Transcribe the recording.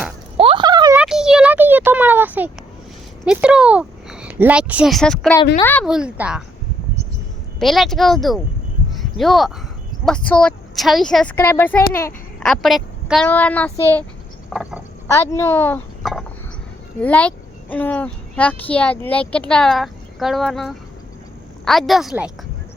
ઓહો, લાગી ગયો, લાગી ગયો તમારા પાસે. મિત્રો, like, share, subscribe ના ભૂલતા. પહેલાં જ કહું દઉં, જો 226 સબસ્ક્રાઈબર છે ને, આપણે કરવાના છે. આજનો લાઈકનો રાખીએ. આજ લાઈક કેટલા કરવાના? આજ 10 લાઈક.